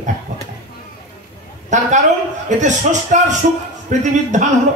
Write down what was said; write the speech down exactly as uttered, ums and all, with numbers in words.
এক কথায়। তার কারণ এতে স্রষ্টার সুখ পৃথিবীর ধান হলো।